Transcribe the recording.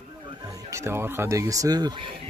Ikkita orqadagisi.